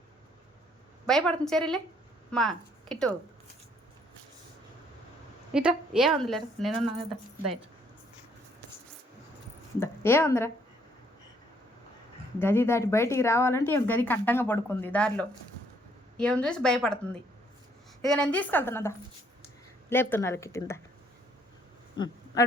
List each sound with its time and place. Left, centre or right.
1.0 s a woman's voice: centre
5.5 s a woman's voice: centre
9.8 s speech: centre
12.4 s a woman's voice: centre
18.0 s speech: centre
21.9 s a sound: centre